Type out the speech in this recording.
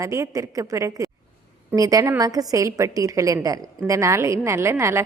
மதியத்திற்கு பிறகு நிதானமாக செயல்பட்டீர்கள் என்றால் இந்த நாளை நல்ல நாளாக.